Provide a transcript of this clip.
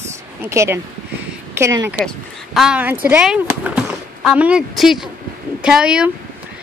And Kaden. Kaden and Chris. And today, I'm going to tell you.